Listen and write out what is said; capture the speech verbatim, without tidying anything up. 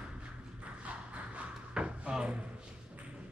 Um,